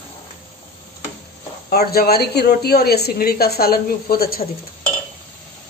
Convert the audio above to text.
और जवारी की रोटी और ये सिंगड़ी का सालन भी बहुत अच्छा दिखता।